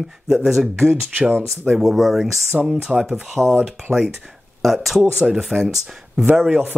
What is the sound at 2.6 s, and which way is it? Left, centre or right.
Speech, centre.